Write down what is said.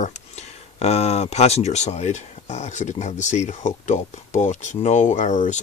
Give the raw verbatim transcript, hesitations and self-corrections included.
Uh, passenger side, because uh, I didn't have the seat hooked up, but no errors.